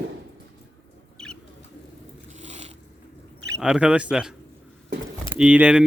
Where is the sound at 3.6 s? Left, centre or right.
Centre.